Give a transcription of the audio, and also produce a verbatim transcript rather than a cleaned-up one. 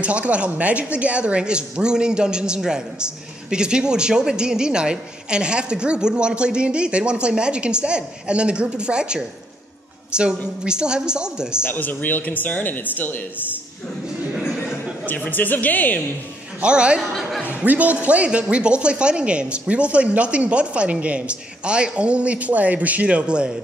Talk about how Magic the Gathering is ruining Dungeons and Dragons. Because people would show up at D and D night, and half the group wouldn't want to play D and D. They'd want to play Magic instead, and then the group would fracture. So we still haven't solved this. That was a real concern, and it still is. Differences of game. All right. We both play the, we both play fighting games. We both play nothing but fighting games. I only play Bushido Blade.